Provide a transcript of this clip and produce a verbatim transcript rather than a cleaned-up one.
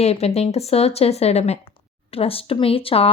అయిపోయింది. ఇంకా serve చేసేయడమే. Trust me, చాలా.